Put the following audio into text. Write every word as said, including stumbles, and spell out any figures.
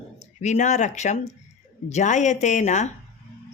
ವಿನಾ ರಕ್ಷಂ ಜಾಯತೆ ನ.